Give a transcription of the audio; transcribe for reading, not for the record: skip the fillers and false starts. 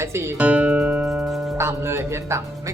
าย4ต่ำเลยเพี้ยนต่ำไม่